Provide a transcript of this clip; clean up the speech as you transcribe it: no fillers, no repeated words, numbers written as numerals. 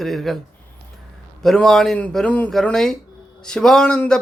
பெருமானின் பெரும் கருணை சிவானந்த.